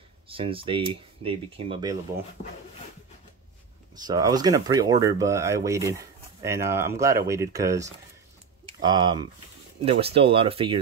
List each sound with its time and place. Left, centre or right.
0.3 s speech: centre
3.9 s speech: centre